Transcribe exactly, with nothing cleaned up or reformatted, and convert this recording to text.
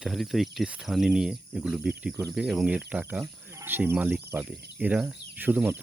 নির্ধারিত একটি স্থানে নিয়ে এগুলো বিক্রি করবে এবং এর টাকা সেই মালিক পাবে। এরা শুধুমাত্র।